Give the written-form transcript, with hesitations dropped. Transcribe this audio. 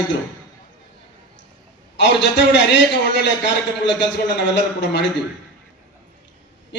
ಇದ್ರು. ಅವ್ರ ಜೊತೆಗೂಡಿ ಅನೇಕ ಒಳ್ಳೊಳ್ಳೆಯ ಕಾರ್ಯಕ್ರಮಗಳ ಕೆಲಸಗಳನ್ನ ನಾವೆಲ್ಲರೂ ಕೂಡ ಮಾಡಿದ್ದೀವಿ.